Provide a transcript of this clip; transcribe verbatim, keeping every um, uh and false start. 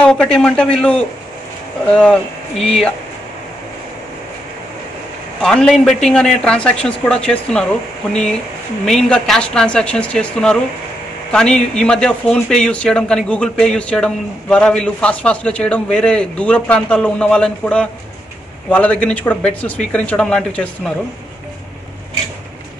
ఒకటేమంటే వీళ్ళు ఆ, ఈ ఆన్లైన్ బెట్టింగ్ అనే ట్రాన్సాక్షన్స్ కూడా చేస్తున్నారు. కొన్ని మెయిన్గా క్యాష్ ట్రాన్సాక్షన్స్ చేస్తున్నారు. కానీ ఈ మధ్య ఫోన్పే యూస్ చేయడం కానీ Google pay use చేయడం ద్వారా వీళ్ళు ఫాస్ట్ ఫాస్ట్గా చేయడం, వేరే దూర ప్రాంతాల్లో ఉన్న వాళ్ళని కూడా వాళ్ళ దగ్గర నుంచి కూడా బెట్స్ స్వీకరించడం లాంటివి చేస్తున్నారు.